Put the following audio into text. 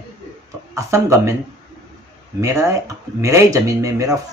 तो असम गवर्नमेंट मेरा ही ज़मीन में, मेरा।